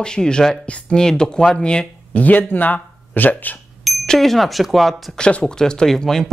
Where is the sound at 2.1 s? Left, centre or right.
Left.